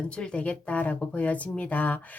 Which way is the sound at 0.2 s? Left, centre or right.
Centre.